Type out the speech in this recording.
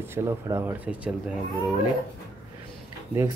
चलो फटाफट से चलते हैं बोरीवली। देख।